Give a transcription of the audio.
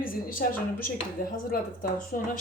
İç harcını bu şekilde hazırladıktan sonra.